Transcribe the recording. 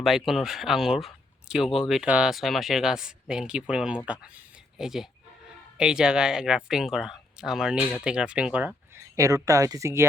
বাইকোনুর আঙুর, কেউ বলবে এটা 6 মাসের গাছ, দেখেন কি পরিমাণ মোটা। এই যে এই জায়গায় গ্রাফটিং করা, আমার নিজ হাতে গ্রাফটিং করা। এই রোডটা হইতেছে গিয়া।